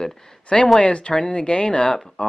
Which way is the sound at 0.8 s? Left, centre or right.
Left.